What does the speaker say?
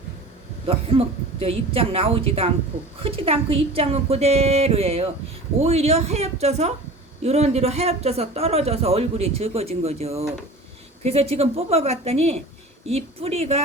너무 잎장 나오지도 않고 크지도 않고 잎장은 그대로예요. 오히려 하엽져서 이런 데로 하엽져서 떨어져서 얼굴이 적어진 거죠. 그래서 지금 뽑아봤더니 이 뿌리가.